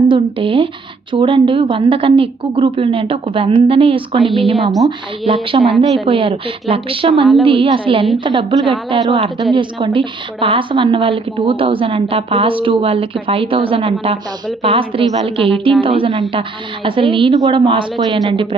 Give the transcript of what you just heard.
ఉంటే చూడండి, 100 కన్నా ఎక్కువ గ్రూపులు ఉన్నాయంటే ఒక 100నే వేసుకోండి మినిమము, 1,00,000 మంది అయిపోయారు. 1,00,000 మంది అసలు ఎంత డబ్బులు కట్టారో అర్థం చేసుకోండి. పాస్ 1 వాళ్ళకి 2000 అంట, పాస్ 2 వాళ్ళకి 5000 అంట, పాస్ 3 వాళ్ళకి 18,000 అంట. అసలు నేను కూడా మోసపోయానండి.